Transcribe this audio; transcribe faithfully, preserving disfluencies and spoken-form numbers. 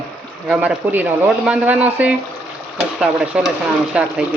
હવે અમારે પૂરીનો લોટ બાંધવાનો છે. મસ્ત આપણે છોલે ચણાનું શાક થઈ ગયું.